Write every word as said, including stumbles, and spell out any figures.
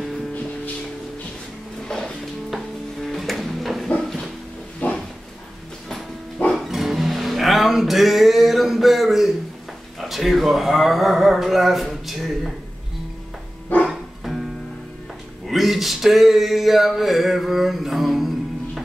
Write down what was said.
I'm dead and buried. I take a hard life of tears. For each day I've ever known.